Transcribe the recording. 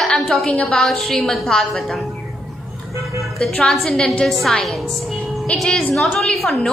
I'm talking about Sreemad Bhagavatam, the transcendental science. It is not only for